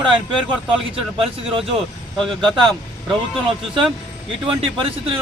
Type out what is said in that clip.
ఆయన పేరు కూడా తొలగించిన పరిస్థితి ఈరోజు గత ప్రభుత్వంలో చూసాం. ఇటువంటి పరిస్థితులు.